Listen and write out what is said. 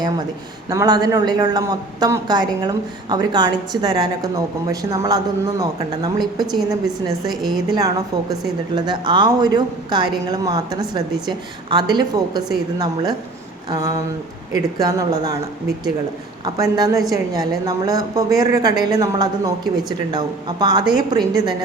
മതി. നമ്മളതിനുള്ളിലുള്ള മൊത്തം കാര്യങ്ങളും അവർ കാണിച്ചു തരാനൊക്കെ നോക്കും. പക്ഷെ നമ്മളതൊന്നും നോക്കണ്ട. നമ്മളിപ്പോൾ ചെയ്യുന്ന ബിസിനസ് ഏതിലാണോ ഫോക്കസ് ചെയ്തിട്ടുള്ളത് ആ ഒരു കാര്യങ്ങൾ മാത്രം ശ്രദ്ധിച്ച് അതിൽ ഫോക്കസ് ചെയ്ത് നമ്മൾ എടുക്കുക എന്നുള്ളതാണ് ബിറ്റുകൾ. അപ്പോൾ എന്താണെന്ന് വെച്ച് കഴിഞ്ഞാൽ നമ്മൾ ഇപ്പോൾ വേറൊരു കടയിൽ നമ്മളത് നോക്കി വെച്ചിട്ടുണ്ടാവും. അപ്പോൾ അതേ പ്രിൻറ്റ് തന്നെ.